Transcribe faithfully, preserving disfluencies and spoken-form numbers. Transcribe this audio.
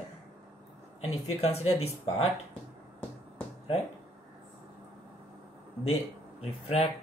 And if you consider this part, right, the refracted.